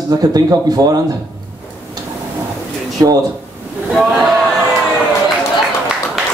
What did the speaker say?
I could think of beforehand. You're insured.